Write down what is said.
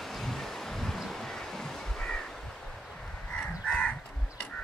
(no speech)